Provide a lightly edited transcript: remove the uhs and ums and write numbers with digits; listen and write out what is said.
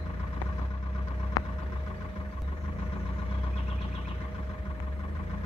(no speech)